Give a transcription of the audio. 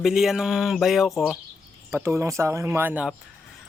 Bilihan ng bayaw ko, patulong sa akin humanap.